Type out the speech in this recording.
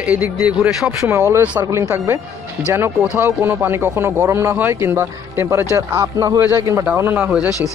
এই দিক দিয়ে ঘুরে সব সময় অলওয়েজ সার্কুলিং থাকবে, যেন কোথাও কোনো পানি কখনো গরম না হয় কিংবা টেম্পারেচার আপ না হয়ে যায় কিংবা ডাউনও না হয়ে যায়। সেই।